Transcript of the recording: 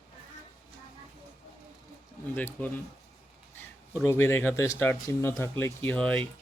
দেখুন, রবি রেখাতে স্টার চিহ্ন থাকলে কি হয়।